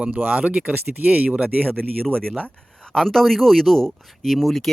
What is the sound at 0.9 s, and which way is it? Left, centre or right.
Speech, right.